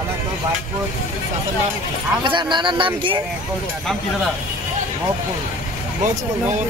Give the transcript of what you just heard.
আচ্ছা, নানার নাম কি? নাম কি দাদা? মকবুল।